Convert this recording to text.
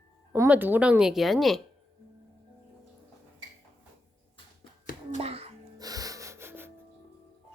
엄마 누구랑 얘기하니? 엄마.